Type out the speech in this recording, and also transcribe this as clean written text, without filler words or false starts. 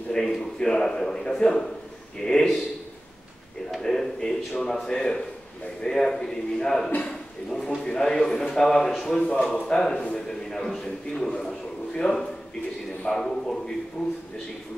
De la inducción a la prevaricación, que es el haber hecho nacer la idea criminal en un funcionario que no estaba resuelto a votar en un determinado sentido una resolución y que, sin embargo, por virtud de ese